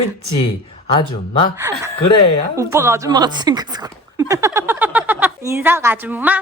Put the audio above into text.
그치 아줌마? 그래. 아유, 오빠가 아줌마 같이 생겨서 그래. 인석 아줌마?